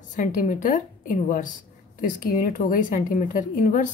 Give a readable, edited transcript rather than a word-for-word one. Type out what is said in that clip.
Centimetre inverse. तो इसकी unit हो गई सेंटीमीटर इनवर्स।